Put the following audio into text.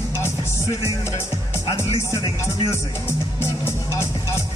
Swimming and listening to music.